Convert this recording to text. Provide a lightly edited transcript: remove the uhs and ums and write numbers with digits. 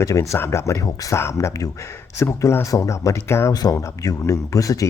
ก็จะเป็น 3 ดับมาที่ 6 3 ดับอยู่ 16 ตุลา2ดับมาที่ 9 2 ดับอยู่ 1 พฤศจิ